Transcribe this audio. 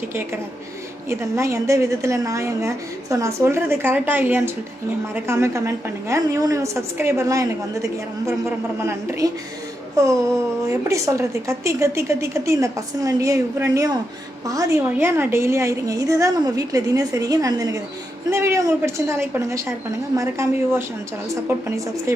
கேட்குறாரு. இதெல்லாம் எந்த விதத்தில் நியாயங்க? ஸோ நான் சொல்கிறது கரெக்டாக இல்லையான்னு சொல்லிட்டு நீங்கள் மறக்காமல் கமெண்ட் பண்ணுங்கள். நியூ நியூ சப்ஸ்கிரைபர்லாம் எனக்கு வந்ததுக்கு ரொம்ப ரொம்ப ரொம்ப ரொம்ப நன்றி. ஓ, எப்படி சொல்கிறது, கத்தி கத்தி கத்தி கத்தி இந்த பசங்களாண்டியும் இவரண்டியும் பாதி வழியாக நான் டெய்லி ஆயிருங்க. இதுதான் நம்ம வீட்டில் தினசரிக்கு நடந்துனுக்குது. இந்த வீடியோ உங்களுக்கு பிடிச்சிருந்தா லைக் பண்ணுங்கள், ஷேர் பண்ணுங்கள். மறக்காமல் வியூவர்ஸ் சேனல் support பண்ணி சப்ஸ்கிரைப்.